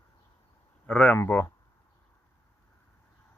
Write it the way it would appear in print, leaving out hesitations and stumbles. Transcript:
Рембо.